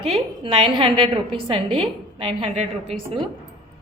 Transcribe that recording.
900 rupees అండి, 900 rupees.